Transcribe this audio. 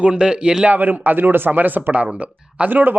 കൊണ്ട് എല്ലാവരും അതിനോട് സമരസപ്പെടാറുണ്ട്. അതിനോട്.